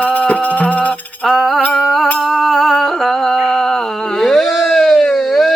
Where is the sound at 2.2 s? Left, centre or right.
Centre.